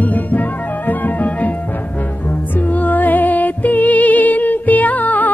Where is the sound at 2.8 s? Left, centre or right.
Left.